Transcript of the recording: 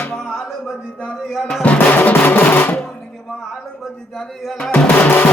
வாழும் பத்தி தருகல, வாழும் பத்தி தருகல.